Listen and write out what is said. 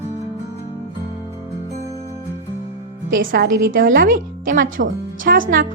તે સારી રીતે હલાવી તેમાં છાશ નાખવી.